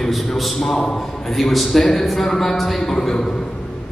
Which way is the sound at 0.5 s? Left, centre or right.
Centre.